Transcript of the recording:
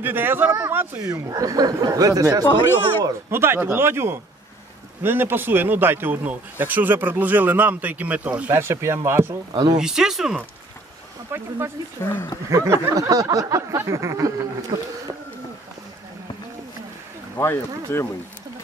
Я зараз помацаю йому. Ви ще стою говорю. Ну дайте, Володю. Ну не пасує, ну дайте одну. Якщо вже предложили нам, то і ми теж. Перше п'ємо вашу. А ну. Естественно. А потім кожен Давай, я підтримую.